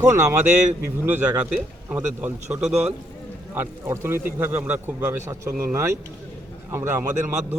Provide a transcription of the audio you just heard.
এখন আমাদের বিভিন্ন জায়গাতে আমাদের দল ছোট দল, আর অর্থনৈতিকভাবে আমরা খুবভাবে স্বাচ্ছন্দ্য নাই। আমরা আমাদের মাধ্যমে।